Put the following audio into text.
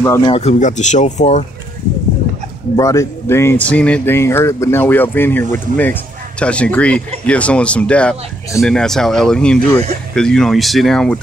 About now, because we got the shofar, brought it, they ain't seen it, they ain't heard it, but now we up in here with the mix, touch and agree, give someone some dap, and then that's how Elohim do it, because you know, you sit down with